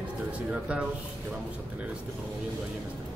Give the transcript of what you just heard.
Deshidratados que vamos a tener promoviendo ahí en este.